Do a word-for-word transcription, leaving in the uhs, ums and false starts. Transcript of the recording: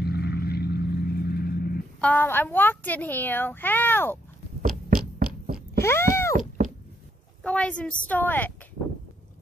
Um, I'm walked in here. Help! Help! Guys, I'm stuck.